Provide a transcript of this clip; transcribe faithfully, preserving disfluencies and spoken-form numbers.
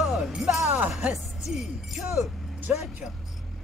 Mastique Jack.